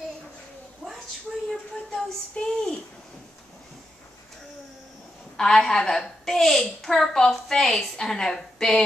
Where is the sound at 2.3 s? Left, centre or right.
Centre.